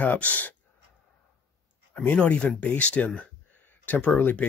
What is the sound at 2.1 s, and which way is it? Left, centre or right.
Speech, centre.